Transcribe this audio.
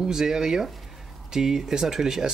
Serie. Die ist natürlich